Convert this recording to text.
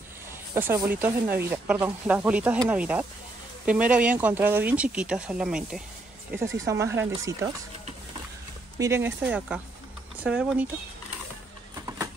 Los arbolitos de Navidad, perdón, las bolitas de Navidad. Primero había encontrado bien chiquitas solamente. Esas sí son más grandecitas. Miren este de acá. Se ve bonito.